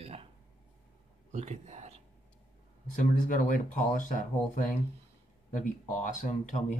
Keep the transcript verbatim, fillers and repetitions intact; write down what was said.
Yeah. Look at that. If somebody's got a way to polish that whole thing, that'd be awesome. Tell me.